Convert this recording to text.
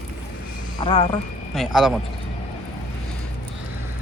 अरे अरे. नहीं, आधा मत.